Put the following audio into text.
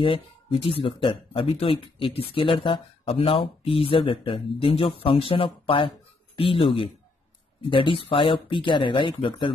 है which is vector. अभी तो एक स्केलर था, अब now p is a vector. Then जो function of P लोगे that is phi of p क्या रहेगा, एक वेक्टर।